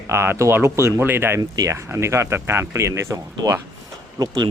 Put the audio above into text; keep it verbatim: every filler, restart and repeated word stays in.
ตัวลูกปืนโมเลไดมันเตี่ยอันนี้ก็จัดการเปลี่ยนในส่วนของตัว ลูกปืน